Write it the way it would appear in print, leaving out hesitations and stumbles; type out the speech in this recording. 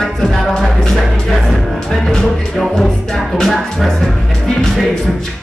So that'll have you second guessing. Then you look at your whole stack of wax pressing and DJs who.